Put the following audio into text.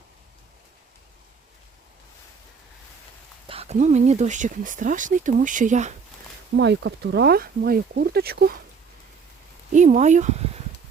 Так, ну мені дощик не страшний, тому що я маю каптура, маю курточку і маю.